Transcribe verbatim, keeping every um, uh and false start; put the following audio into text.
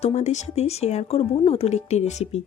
তোমাদের সাথে শেয়ার করব নতুন একটি রেসিপি।